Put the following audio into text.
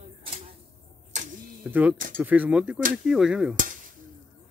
Tu fez um monte de coisa aqui hoje, hein, meu?